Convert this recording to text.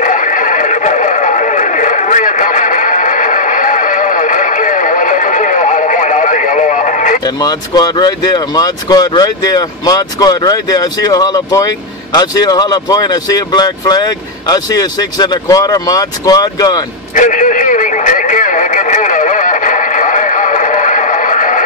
And Mod Squad right there, Mod Squad right there, Mod Squad right there. I see a hollow point. I see a hollow point. I see a black flag. I see a 6 1/4. Mod Squad gone. Take care. We'll get to.